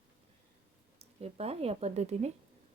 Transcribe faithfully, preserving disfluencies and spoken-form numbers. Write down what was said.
हे पहा, या पद्धतीने.